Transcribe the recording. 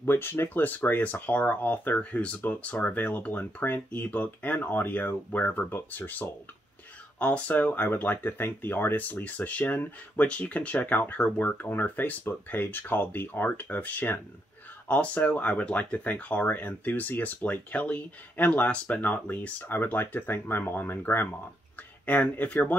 Which Nicholas Gray is a horror author whose books are available in print, ebook, and audio wherever books are sold. Also, I would like to thank the artist Lisa Shin, which you can check out her work on her Facebook page called The Art of Shin. Also, I would like to thank horror enthusiast Blake Kelly, and last but not least, I would like to thank my mom and grandma. And if you're